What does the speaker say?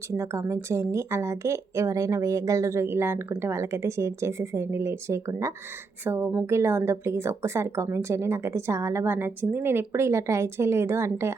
వచ్చిందో కామెంట్ చేయండి. అలాగే ఎవరైనా వేయగలరు ఇలా అనుకుంటే వాళ్ళకైతే షేర్ చేసేసేయండి లేట్ చేయకుండా. సో ముగ్గు ఎలా ఉందో ప్లీజ్ ఒక్కసారి కామెంట్ చేయండి. నాకైతే చాలా బాగా నచ్చింది. నేను ఎప్పుడు ఇలా ట్రై చేయలేదు. అంటే.